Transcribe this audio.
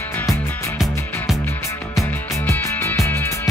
(no speech)